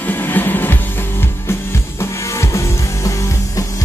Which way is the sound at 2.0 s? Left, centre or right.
Left.